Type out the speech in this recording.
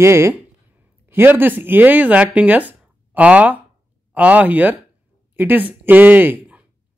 A. Here this A is acting as A, A here. It is A.